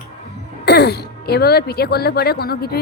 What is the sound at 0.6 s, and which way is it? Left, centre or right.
Speech, left.